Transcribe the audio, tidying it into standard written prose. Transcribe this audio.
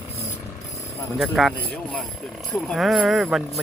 บรรยากาศ เร็วมากขึ้น เออบรร